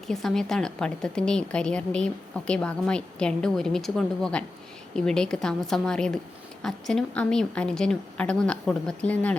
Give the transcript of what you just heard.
സമയത്താണ് പഠിത്തത്തിന്റെയും കരിയറിന്റെയും ഒക്കെ ഭാഗമായി രണ്ടും ഒരുമിച്ച് കൊണ്ടുപോകാൻ ഇവിടേക്ക് താമസം മാറിയത്. അച്ഛനും അമ്മയും അനുജനും അടങ്ങുന്ന കുടുംബത്തിൽ നിന്നാണ്.